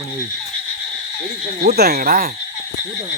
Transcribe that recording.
ஊத்தாங்கடா.